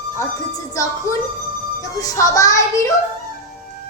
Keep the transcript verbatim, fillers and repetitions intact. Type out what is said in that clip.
অথচ যখন যখন সবাই বিরূপ।